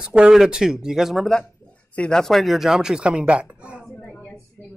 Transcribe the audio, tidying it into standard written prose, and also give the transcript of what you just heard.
Square root of 2. Do you guys remember that? See, that's why your geometry is coming back.